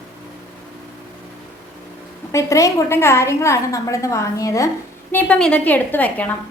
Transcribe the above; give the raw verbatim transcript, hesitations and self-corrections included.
അപ്പോൾ ഇത്രയും കൂട്ടം കാര്യങ്ങളാണ് നമ്മളിന്ന് വാങ്ങിയത്. ഇനിയിപ്പം ഇതൊക്കെ എടുത്ത് വെക്കണം.